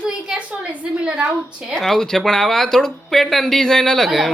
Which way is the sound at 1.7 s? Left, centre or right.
Centre.